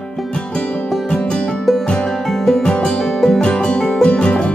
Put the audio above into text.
(no speech)